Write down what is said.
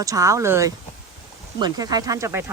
เช้าๆเลย เหมือนคล้ายๆท่านจะไปท